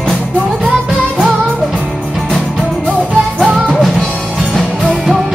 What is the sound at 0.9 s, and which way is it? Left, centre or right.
Music, centre.